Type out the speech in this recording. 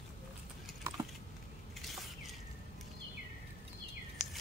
(no speech)